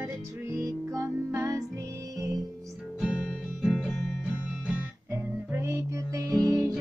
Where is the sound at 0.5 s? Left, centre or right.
Right.